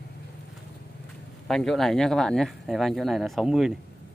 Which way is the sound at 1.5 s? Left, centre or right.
Centre.